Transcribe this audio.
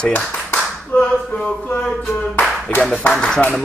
Here. Let's go, Clayton. Again, the fans are trying to